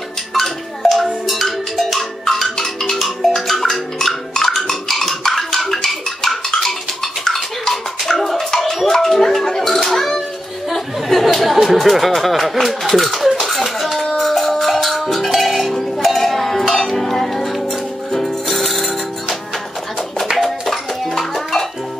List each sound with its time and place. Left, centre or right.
0.3 s music: centre
2.3 s music: centre
9.5 s a sound: centre
12.6 s speech: centre
13.4 s music: centre
20.3 s music: centre